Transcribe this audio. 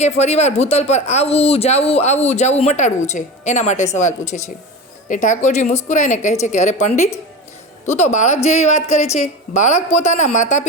કે ફરીવાર ભૂતલ પર આવવું જાવું આવવું જાવું મટાડવું છે, એના માટે સવાલ પૂછે છે. એ ઠાકોરજી મુસ્કુરાઈને કહે છે કે અરે પંડિત, તું તો બાળક જેવી વાત કરે છે. બાળક પોતાના માતા